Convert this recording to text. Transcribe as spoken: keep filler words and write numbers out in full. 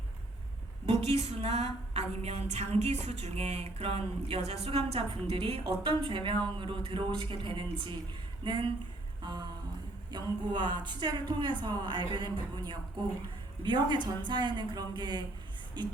무기수나 아니면 장기수 중에 그런 여자 수감자분들이 어떤 죄명으로 들어오시게 되는지는 어, 연구와 취재를 통해서 알게 된 부분이었고, 미영의 전사에는 그런 게.